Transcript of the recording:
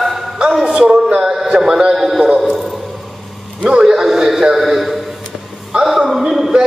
Anw sɔrɔ na jamana nin kɔrɔ, n'o ye Angleterre ye, an dolu minnu bɛɛ.